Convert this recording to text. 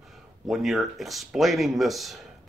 When you're explaining this